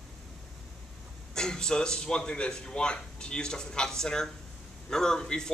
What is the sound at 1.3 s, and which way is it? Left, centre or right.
A man's voice, centre.